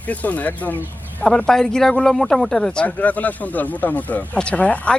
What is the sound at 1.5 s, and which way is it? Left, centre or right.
Speech, centre.